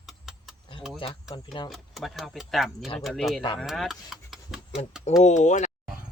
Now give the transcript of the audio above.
โอ้ย จักก่อนพี่น้อง บัดเฮาไปต่ำนี่มันก็เละละ มันโอ้โหนะ